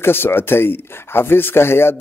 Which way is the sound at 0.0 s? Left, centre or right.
Left.